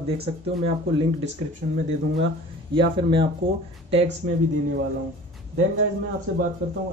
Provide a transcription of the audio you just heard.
देख सकते हो। मैं आपको लिंक डिस्क्रिप्शन में दे दूंगा या फिर मैं आपको टैग्स में भी देने वाला हूँ। Then guys मैं आपसे बात करता हूँ।